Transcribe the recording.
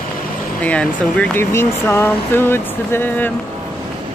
Ayan, so we're giving some foods to them.